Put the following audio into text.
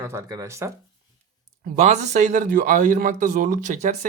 Arkadaşlar. Bazı sayıları diyor ayırmakta zorluk çekersek.